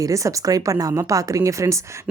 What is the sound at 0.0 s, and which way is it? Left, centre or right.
Speech, right.